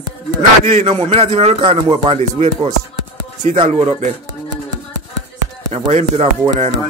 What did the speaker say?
Yeah. Not delete no more. Me not even record no more on this. Wait first. See that load up there. And for him to that phone, I know.